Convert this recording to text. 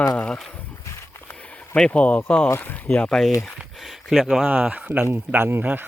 ไม่พอก็อย่าไป เรียกว่าดันดันฮะ